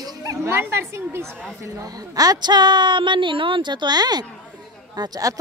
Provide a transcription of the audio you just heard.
मनबर सिंह बिष्ट। अच्छा, मन्नी नौन छ तो, हैं? अच्छा।